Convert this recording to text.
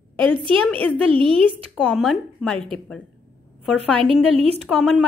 LCM is the least common multiple. For finding the least common